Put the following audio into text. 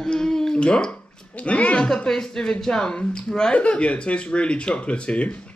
Yeah? It's like a pastry with jam, right? Yeah, it tastes really chocolatey.